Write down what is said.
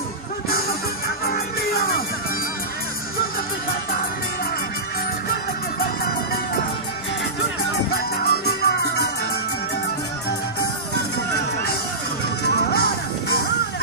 Soltamos, soltamos arriba. Suelta que salta arriba. Suelta que salta arriba. Suelta que salta arriba. Ahora sí, ahora.